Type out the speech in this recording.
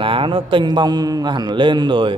Lá nó kênh bong hẳn lên rồi.